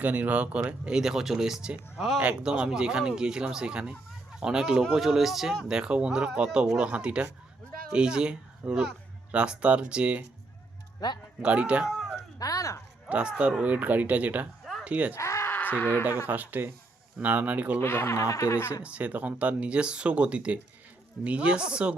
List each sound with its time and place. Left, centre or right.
0.0 s speech: centre
11.0 s speech: left
11.4 s speech: centre
11.9 s a sound: centre
12.4 s speech: left
13.1 s speech: centre
14.6 s a sound: centre
14.8 s speech: centre
15.1 s a sound: left
15.5 s a sound: left
16.2 s speech: right
17.7 s speech: left
18.8 s speech: centre